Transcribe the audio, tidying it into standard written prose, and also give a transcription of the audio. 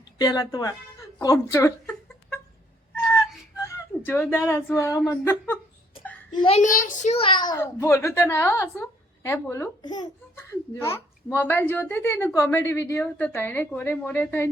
પેલા તો આ કોમચોર જોરદાર હસવું આવે મને તો. મને શું આવો? બોલું તો ના આવે હસું? હે, બોલું. જો મોબાઈલ જોતી હતી ને કોમેડી વિડીયો, તો તણે કોરે મોરે થઈને.